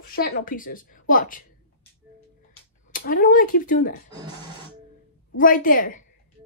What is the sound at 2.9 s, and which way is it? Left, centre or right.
Speech, left.